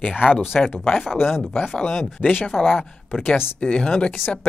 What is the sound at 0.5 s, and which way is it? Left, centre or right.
Speech, centre.